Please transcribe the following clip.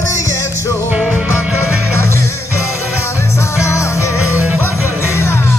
이겠죠. 막걸리나 그녀는 나를 사랑해. 막걸리나.